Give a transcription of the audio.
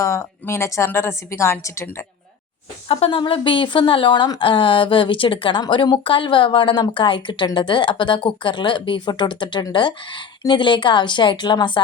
മീനച്ചാറിന്റെ recipe കാണിച്ചിട്ടുണ്ട്. അപ്പോൾ നമ്മൾ ബീഫ് നല്ലോണം വേവിച്ചെടുക്കണം. ഒരു മുക്കാൽ വേവാണ് നമുക്ക് ആയി കിട്ടേണ്ടത്. അപ്പോൾ ഇതാ കുക്കറിൽ ബീഫ് ഇട്ട് കൊടുത്തിട്ടുണ്ട്. ഇനി ഇതിലേക്ക് ആവശ്യമായിട്ടുള്ള മസാല.